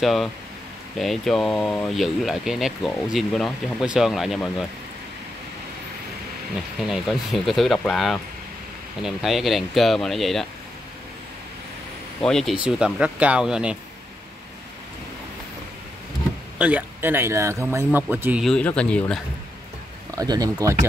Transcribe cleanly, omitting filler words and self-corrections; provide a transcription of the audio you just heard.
Sơ để cho giữ lại cái nét gỗ zin của nó chứ không có sơn lại nha mọi người. Này, cái này có nhiều cái thứ độc lạ không? Anh em thấy cái đèn cơ mà nó vậy đó, có giá trị sưu tầm rất cao nha anh em. Cái này là có máy móc ở dưới rất là nhiều nè, ở cho anh em coi.